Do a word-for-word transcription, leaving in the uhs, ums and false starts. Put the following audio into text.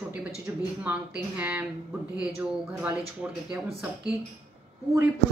छोटे बच्चे जो भीख मांगते हैं, बुढ़े जो घर वाले छोड़ देते हैं, उन सबकी पूरी पूरी।